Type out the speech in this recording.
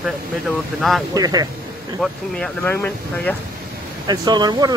Middle of the night watching me at the moment, so yeah. And Solomon, what are